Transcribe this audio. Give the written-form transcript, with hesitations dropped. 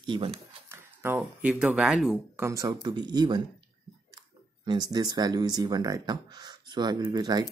Even. Now if the value comes out to be even, means this value is even right now, so I will be write.